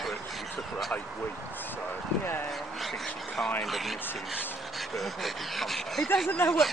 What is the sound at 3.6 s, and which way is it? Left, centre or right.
Speech, centre.